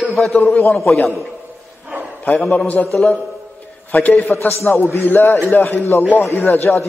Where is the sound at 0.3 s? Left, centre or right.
Left.